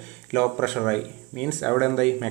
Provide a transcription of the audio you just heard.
Law പ്രഷറായി. Means അവിടെ എന്തായി?